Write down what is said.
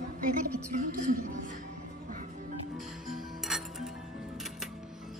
얼갈이 배추랑 함께 준비가 되어 있어요.